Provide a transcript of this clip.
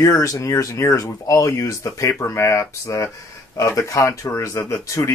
Years and years and years, we've all used the paper maps, the contours, the 2D.